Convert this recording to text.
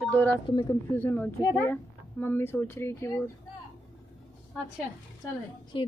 दो रास्तों में कंफ्यूजन हो चुकी है। मम्मी सोच रही है कि वो अच्छा चल।